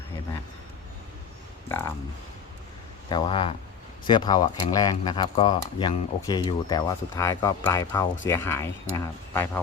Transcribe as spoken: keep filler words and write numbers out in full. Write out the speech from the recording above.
เห็นไหม ดาม แต่ว่าเสื้อเพลาอ่ะแข็งแรงนะครับ ก็ยังโอเคอยู่แต่ว่าสุดท้ายก็ปลายเพลาเสียหายนะครับ ปลายเพลา